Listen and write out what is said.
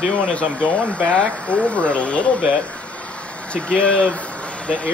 Doing is I'm going back over it a little bit to give the